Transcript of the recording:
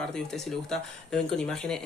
Y ustedes si les gusta lo ven con imágenes.